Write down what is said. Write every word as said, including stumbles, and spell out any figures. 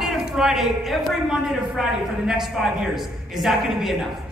To Friday, every Monday to Friday for the next five years, is that gonna be enough?